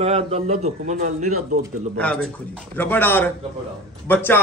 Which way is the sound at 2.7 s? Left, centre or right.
Centre.